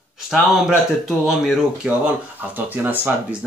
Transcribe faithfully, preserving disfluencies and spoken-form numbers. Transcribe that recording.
Šta on, brate, tu lomi ruke, ovo, ono, ali to ti je na svadbi, znaš.